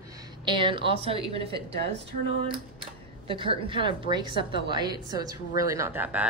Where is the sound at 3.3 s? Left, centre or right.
Centre.